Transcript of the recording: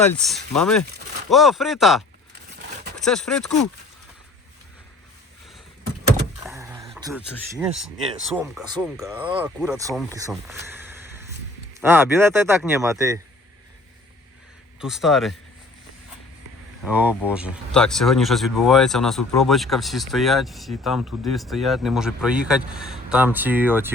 Mamy? O, fryta! Chcesz frytku? Tu coś jest? Nie, słomka, słomka. A, akurat słomki są. A, bileta i tak nie ma, ty. Tu stary. О Боже. Так, сьогодні щось відбувається. У нас тут пробочка, всі стоять, всі там туди стоять, не можуть проїхати. Там ті оті.